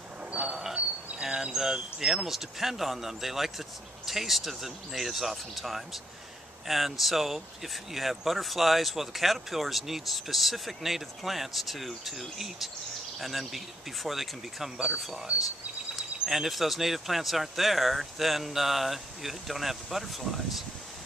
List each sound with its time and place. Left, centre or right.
0.4 s a sound: centre
0.7 s insect: right
1.2 s speech: centre
16.3 s speech: centre